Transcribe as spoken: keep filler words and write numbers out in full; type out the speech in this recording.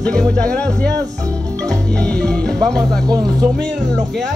Así que muchas gracias y vamos a consumir lo que hay.